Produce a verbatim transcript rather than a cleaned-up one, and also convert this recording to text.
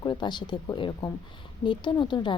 করে পাশে থেকো এরকম নিত্য নতুন।